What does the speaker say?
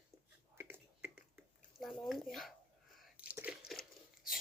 Lan olmuyor.